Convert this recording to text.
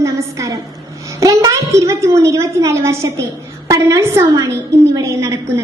നമസ്കാരം. 2023-24 വർഷത്തെ പഠനോത്സവമാണ് ഇന്നിവിടെ നടക്കുന്നത്.